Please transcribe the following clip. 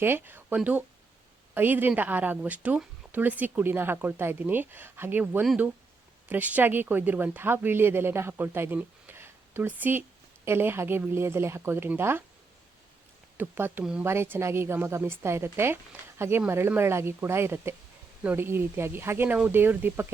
ಒಂದು 5ರಿಂದ 6 ಆಗುವಷ್ಟು ತುಳಸಿ ಕುಡಿನ ಹಾಕ್ಕೊಳ್ತಾ ಇದ್ದೀನಿ. ಹಾಗೆ ಒಂದು ಫ್ರೆಶ್ ಆಗಿ ಕೊಯ್ದಿರುವಂತಹ ವೀಳ್ಯದೆಲೆನ ಹಾಕ್ಕೊಳ್ತಾ ಇದ್ದೀನಿ. ತುಳಸಿ ಎಲೆ ಹಾಗೆ ವೀಳ್ಯದೆಲೆ ಹಾಕೋದ್ರಿಂದ ತುಪ್ಪ ತುಂಬಾ ಚೆನ್ನಾಗಿ ಘಮಘಮಿಸ್ತಾ ಇರುತ್ತೆ, ಹಾಗೆ ಮರಳು ಮರಳಾಗಿ ಕೂಡ ಇರುತ್ತೆ ನೋಡಿ ಈ ರೀತಿಯಾಗಿ. ಹಾಗೆ ನಾವು ದೇವ್ರ ದೀಪಕ್ಕೆ.